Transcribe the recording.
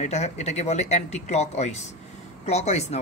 এটাকে বলে anti clockwise, clockwise না।